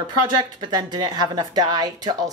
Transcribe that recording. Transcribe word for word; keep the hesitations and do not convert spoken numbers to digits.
Project, but then didn't have enough dye to also